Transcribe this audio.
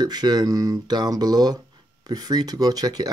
Description down below. Be free to go check it